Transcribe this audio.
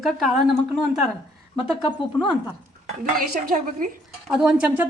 ಕಾಳ ನಮಕ್ನು ಅಂತಾರೆ ಮತ್ತು ಕಪ್ಪು ಉಪ್ಪುನು ಅಂತಾರೆ. ಇದು ಎಷ್ಟು ಚಮಚ ಹಾಕ್ಬೇಕ್ರಿ? ಅದು ಒಂದು ಚಮಚ.